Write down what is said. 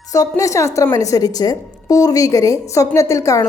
സ്വപ്നശാസ്ത്രമനുസരിച്ച് പൂർവികരെ സ്വപ്നത്തിൽ കാണുന്നത്.